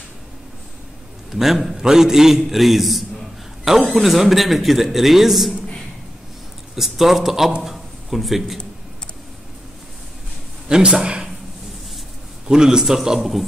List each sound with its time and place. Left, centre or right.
1.3 s a man's voice: centre
6.7 s a man's voice: centre
7.6 s a sound: centre
10.7 s a man's voice: centre
12.4 s a man's voice: centre